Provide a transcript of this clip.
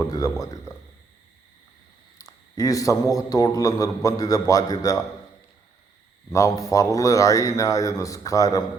നിർബന്ധിത ബാധ്യത. ഈ സമൂഹത്തോടുള്ള നിർബന്ധിത ബാധ്യത നാം ഫർള് ഐനായ നിസ്കാരം.